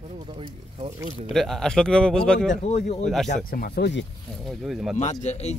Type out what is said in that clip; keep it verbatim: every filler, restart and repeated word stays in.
এটা আসলো কিভাবে বুঝবা কিভাবে? ওই যে ওই যাচ্ছে মাছ, ওই যে ওই যে মাছ, এই।